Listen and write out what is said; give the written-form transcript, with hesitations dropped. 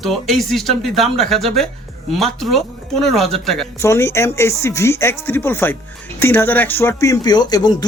তো এই সিস্টেমটির দাম রাখা যাবে মাত্র 15,000 টাকা। Sony MHC VX555 3100 watt PMPO এবং।